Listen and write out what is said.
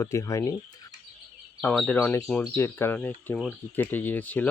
ক্ষতি হয়নি। আমাদের অনেক মুরগি, এর কারণে একটি মুরগি কেটে গিয়েছিল।